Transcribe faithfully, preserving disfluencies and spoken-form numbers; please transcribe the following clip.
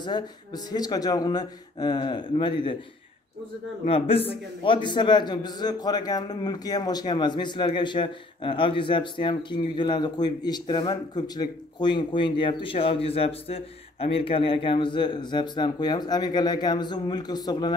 Biz hech qachon uni e, nima deydi? O'zidan Nima, biz oddiy sababdan bizni qorakamni mulki ham boshqa emas. Men sizlarga o'sha e, audio zapisni ham keyingi videolarda qo'yib eshittiraman. Ko'pchilik qo'ying, qo'ying deyapti. O'sha audio zapisni amerikalik akamizni zapislarini qo'yamiz. Amerikalik akamizni mulki hisoblanadi.